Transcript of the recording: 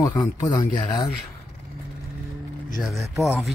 On rentre pas dans le garage. J'avais pas envie.